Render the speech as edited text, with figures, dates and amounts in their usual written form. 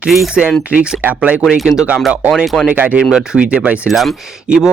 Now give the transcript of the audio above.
Tricks and tricks apply করেই কিন্তু আমরা অনেক অনেক আইটেম ফ্রিতে পাইছিলাম। এবং